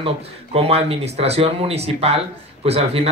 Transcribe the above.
Como administración municipal, pues al final.